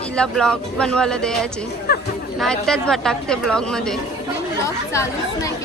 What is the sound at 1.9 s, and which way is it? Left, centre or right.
Speech, left.